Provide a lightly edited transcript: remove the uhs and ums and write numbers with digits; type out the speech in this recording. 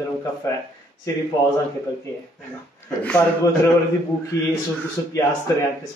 Un caffè, si riposa, anche perché no, fare 2 o 3 ore di buchi su piastre anche.